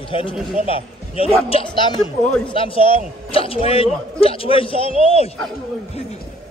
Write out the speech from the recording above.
ថែនឈូហ្វុនបាទញ៉ាំចាក់ស្ដាំស្ដាំសងចាក់ឆ្វេងចាក់ឆ្វេងសងអូយ។